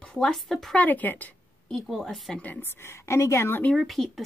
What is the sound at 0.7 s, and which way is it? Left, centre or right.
Speech, left.